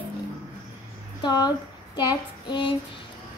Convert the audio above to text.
Dog gets in.